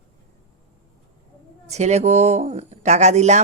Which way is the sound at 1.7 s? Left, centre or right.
Right.